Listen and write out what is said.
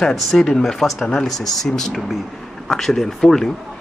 I had said in my first analysis seems to be actually unfolding.